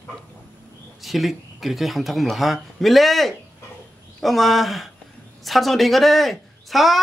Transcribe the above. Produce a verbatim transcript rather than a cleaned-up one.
Silik kiri hamtakum laha. Mile. Oma. Sar song dingga de. Sar.